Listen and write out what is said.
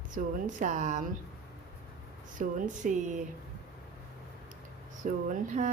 03 04 05